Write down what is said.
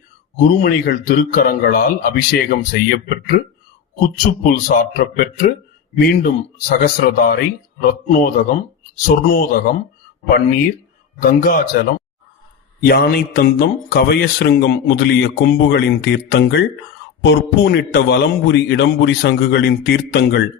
குருமணிகள் திருக்கரங்களால் அபிஷேகம் செய்யப்பெற்று குச்சுப்புல் சாற்றப்பெற்று மீண்டும் சகசிரதாரை, ரத்னோதகம், சொர்ணோதகம், பன்னீர், கங்காஜலம், யானை தந்தம், கவயசிருங்கம் முதலிய கொம்புகளின் தீர்த்தங்கள், பொற்பூனிட்ட வலம்புரி இடம்புரி சங்குகளின் தீர்த்தங்கள்.